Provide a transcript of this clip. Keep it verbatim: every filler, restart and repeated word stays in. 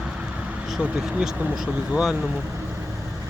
Що технічному, що візуальному.